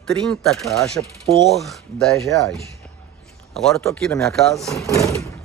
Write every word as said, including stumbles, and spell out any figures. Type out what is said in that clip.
trinta caixas por dez reais. Agora eu tô aqui na minha casa.